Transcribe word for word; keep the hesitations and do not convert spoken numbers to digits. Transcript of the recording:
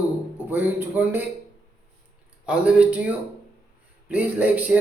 ఉపయోగించుకోండి. All the best you. Please like, share.